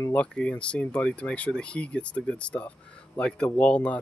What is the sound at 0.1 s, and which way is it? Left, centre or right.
Speech, centre.